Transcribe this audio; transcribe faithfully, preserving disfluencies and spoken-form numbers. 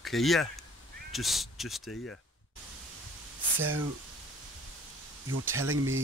Here. Just, just here. So, you're telling me